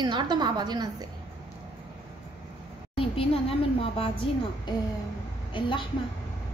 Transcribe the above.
النهارده مع بعضينا إزاي. بينا نعمل مع بعضينا اللحمة.